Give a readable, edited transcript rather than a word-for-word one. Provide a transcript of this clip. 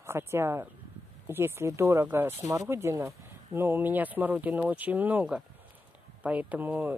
Хотя, если дорого смородина, но у меня смородины очень много, поэтому